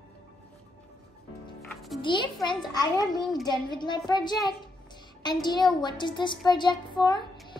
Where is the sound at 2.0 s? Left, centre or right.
Centre.